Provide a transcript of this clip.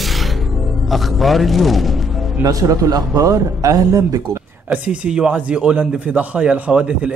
أخبار اليوم. نشرة الأخبار، أهلا بكم. السيسي يعزي أولاند في ضحايا الحوادث.